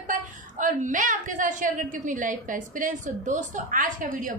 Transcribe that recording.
पर और मैं आपके साथ शेयर करती हूँ अपनी लाइफ का एक्सपीरियंस। तो दोस्तों आज का वीडियो।